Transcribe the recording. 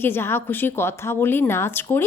যা খুশি কথা বলি, নাচ করি।